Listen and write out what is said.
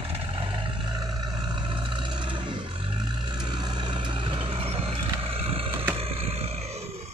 (no speech)